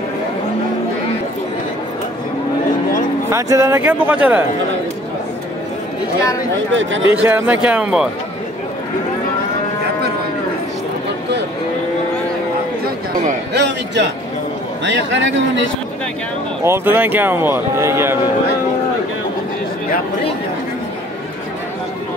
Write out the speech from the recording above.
Qanchadan ekan bu qochalar? 5,5dan kami bor. Ey Umidjon. Menga qaragin, uni 6dan kami bor. Ey gap yo'q. Gapiring.